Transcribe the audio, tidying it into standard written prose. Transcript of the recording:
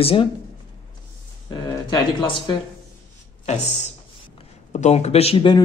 Cartésienne تاع ديك la sphère S. Donc باش يبانو.